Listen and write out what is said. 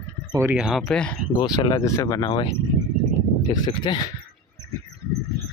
और यहाँ पे गौशाला जैसे बना हुआ है, देख सकते हैं।